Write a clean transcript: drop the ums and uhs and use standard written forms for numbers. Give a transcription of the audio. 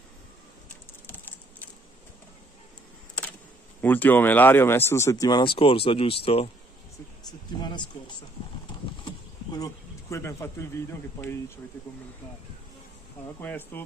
Ultimo melario messo settimana scorsa, giusto? Settimana scorsa. Quello di cui abbiamo fatto il video che poi ci avete commentato. Allora questo.